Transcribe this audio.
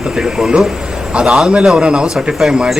ಅಂತ ತಿಳ್ಕೊಂಡು ಅದಾದಮೇಲೆ ಅವರನ್ನ ನಾವು ಸರ್ಟಿಫೈ ಮಾಡಿ.